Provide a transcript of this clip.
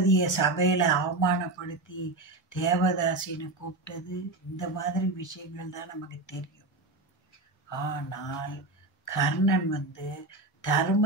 சபையில் அவமானப்படுத்தி தேவதாசின்னு கூப்பிட்டது, இந்த மாதிரி விஷயங்கள் தான் நமக்கு தெரியும். ஆனால் கர்ணன் வந்து தர்ம